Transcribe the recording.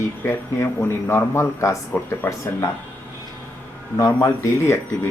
পেট নিয়ে উনি নর্মাল কাজ করতে পারছেন না, normal daily activity.